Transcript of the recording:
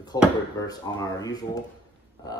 Culprit versus on our usual.